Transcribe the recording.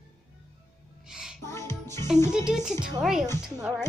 I'm gonna do a tutorial tomorrow.